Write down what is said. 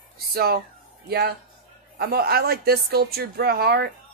So, yeah. I like this sculptured Bret Hart.